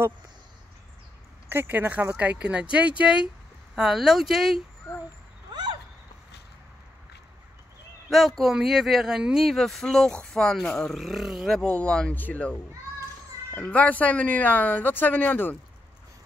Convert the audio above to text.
Op. Kijk, en dan gaan we kijken naar JJ. Hallo Jay. Welkom hier weer een nieuwe vlog van Rebel Angelo. En waar zijn we nu aan, wat zijn we nu aan het doen?